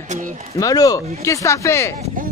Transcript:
Malo, qu'est-ce que t'as fait?